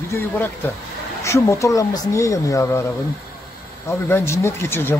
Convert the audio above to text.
Videoyu bırak da şu motor lambası niye yanıyor abi arabanın? Abi ben cinnet geçireceğim.